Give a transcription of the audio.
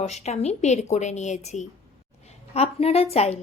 রসটা আমি বের করে নিয়েছি। আপনারা চাইলে।